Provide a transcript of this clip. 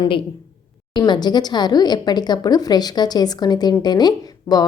ఈ మజ్జిగ చారు ఎప్పటికప్పుడు ఫ్రెష్గా చేసుకొని తింటేనే.